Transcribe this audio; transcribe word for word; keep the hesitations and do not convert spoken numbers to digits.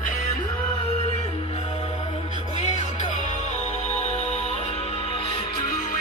And on and on we'll go. Through.